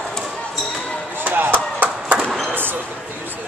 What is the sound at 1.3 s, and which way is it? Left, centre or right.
Chop, right.